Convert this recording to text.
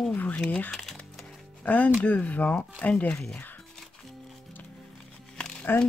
Ouvrir un devant, un derrière. Un.